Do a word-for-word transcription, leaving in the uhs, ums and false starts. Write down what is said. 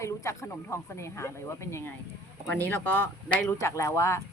รู้จักขนมทองเสน่หาเลยว่าเป็นยังไง วันนี้เราก็ได้รู้จักแล้วว่า